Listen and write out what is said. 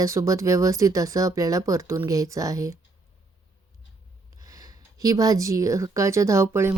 त्यासोबत व्यवस्थित असं आपल्याला परतून घ्यायचं आहे. ही भाजी सकाळच्या धावपळी.